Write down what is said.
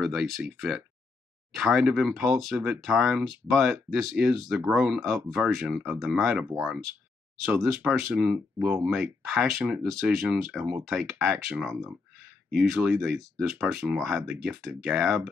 They see fit. Kind of impulsive at times, but this is the grown-up version of the Knight of Wands. So this person will make passionate decisions and will take action on them. Usually this person will have the gift of gab.